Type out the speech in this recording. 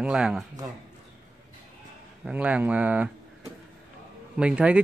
Làng à? Vâng. Làng mà mình thấy cái.